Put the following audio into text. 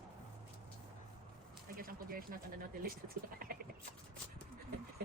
I guess Uncle Jerry's not on the naughty list. That's why.